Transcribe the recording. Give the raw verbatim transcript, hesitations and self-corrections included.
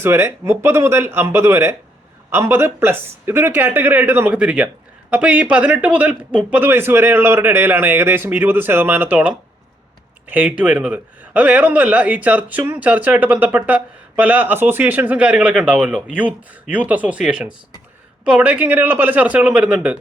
വരെ, മുപ്പത് മുതൽ അമ്പത് വരെ, അമ്പത് പ്ലസ്, ഇതൊരു കാറ്റഗറി ആയിട്ട് നമുക്ക് തിരിക്കാം. അപ്പൊ ഈ പതിനെട്ട് മുതൽ മുപ്പത് വയസ്സ് വരെയുള്ളവരുടെ ഇടയിലാണ് ഏകദേശം ഇരുപത് ശതമാനത്തോളം ഹെയ്റ്റ് വരുന്നത്. അത് വേറൊന്നുമല്ല, ഈ ചർച്ചും ചർച്ചായിട്ട് ബന്ധപ്പെട്ട പല അസോസിയേഷൻസും കാര്യങ്ങളൊക്കെ ഉണ്ടാവുമല്ലോ, youth youth associations. അപ്പോൾ അവിടേക്ക് ഇങ്ങനെയുള്ള പല ചർച്ചകളും വരുന്നുണ്ട്.